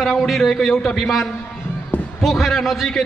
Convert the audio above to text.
उडिरहेको एउटा विमान पोखरा नजिकै।